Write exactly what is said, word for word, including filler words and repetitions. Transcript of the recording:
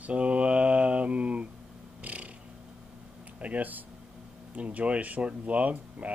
So, um, I guess enjoy a short vlog.